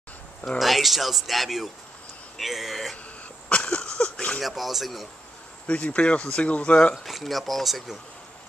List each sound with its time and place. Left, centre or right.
0.6 s speech: centre
3.4 s a sound: left
4.4 s speech: centre
5.7 s speech: left
7.0 s speech: centre